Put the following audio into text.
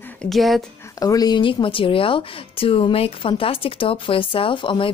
Get a really unique material to make fantastic top for yourself or maybe.